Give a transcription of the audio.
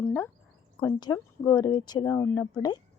కొంచెం గోరువెచ్చగా ఉన్నప్పుడే.